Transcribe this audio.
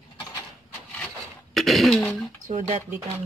So that become